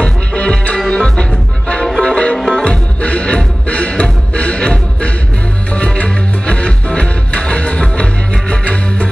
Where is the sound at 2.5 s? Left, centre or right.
Left.